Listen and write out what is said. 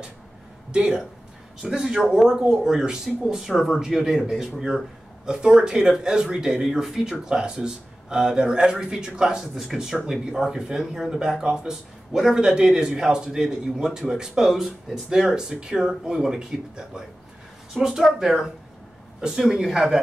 Data. So this is your Oracle or your SQL Server geodatabase where your authoritative Esri data, your feature classes that are Esri feature classes. This could certainly be ArcFM here in the back office. Whatever that data is you house today that you want to expose, it's there, it's secure, and we want to keep it that way. So we'll start there, assuming you have that.